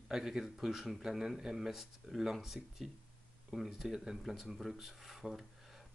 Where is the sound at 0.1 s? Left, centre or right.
Centre.